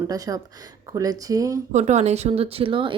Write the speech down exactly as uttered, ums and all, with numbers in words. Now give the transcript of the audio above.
সব খুলেছি। ফোনটা অনেক সুন্দর ছিল।